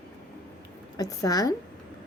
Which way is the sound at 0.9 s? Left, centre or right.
Centre.